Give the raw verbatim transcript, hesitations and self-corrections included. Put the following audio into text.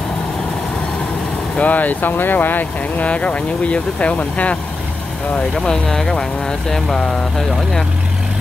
Rồi xong đó các bạn ơi, hẹn các bạn những video tiếp theo của mình ha. Rồi cảm ơn các bạn xem và theo dõi nha.